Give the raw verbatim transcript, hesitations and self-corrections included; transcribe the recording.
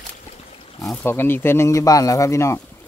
เอาพอกันอีกเทื่อนึงอยู่บ้านแล้วครับพี่น้อง